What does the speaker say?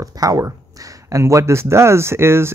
Power. And what this does is